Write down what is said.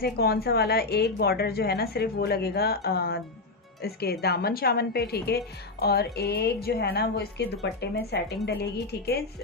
से कौन सा वाला एक बॉर्डर जो है ना सिर्फ वो लगेगा इसके दामन शामन पे, ठीक है, और एक जो है ना वो इसके दुपट्टे में सेटिंग डलेगी, ठीक है।